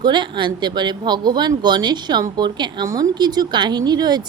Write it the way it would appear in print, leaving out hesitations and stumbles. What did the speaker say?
করে আনতে পারে। ভগবান গণেশ সম্পর্কে এমন কিছু কাহিনী রয়েছে।